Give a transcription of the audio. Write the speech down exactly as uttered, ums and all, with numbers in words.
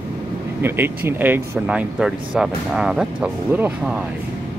You get eighteen eggs for nine thirty-seven. Ah, that's a little high.